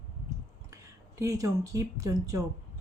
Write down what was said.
ที่ชมคลิปจนจบ